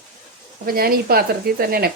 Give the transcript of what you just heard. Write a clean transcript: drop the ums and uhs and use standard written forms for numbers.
അപ്പോൾ ഞാൻ ഈ പാത്രത്തിൽ തന്നെയാണ്.